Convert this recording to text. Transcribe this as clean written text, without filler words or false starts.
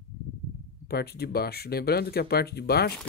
A parte de baixo. Lembrando que a parte de baixo,